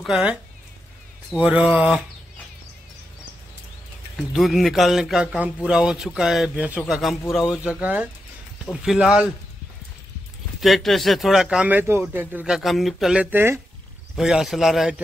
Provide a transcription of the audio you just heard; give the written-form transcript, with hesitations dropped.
चुका है और दूध निकालने का काम पूरा हो चुका है, भैंसों का काम पूरा हो चुका है और फिलहाल ट्रैक्टर से थोड़ा काम है तो ट्रैक्टर का काम निपटा लेते हैं। भैया चला रहा है।